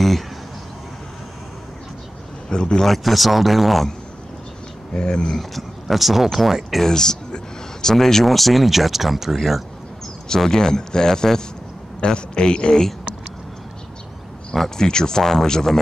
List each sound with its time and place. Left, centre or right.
2.5 s a man's voice: left
2.8 s speech: centre
4.9 s a man's voice: centre
5.4 s speech: centre
6.8 s a sound: centre
7.9 s speech: centre
10.2 s a man's voice: centre
14.5 s speech: centre